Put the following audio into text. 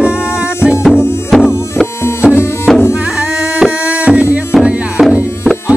ទៅជួមលោកឪពុកហើយលាស្រីហើយ។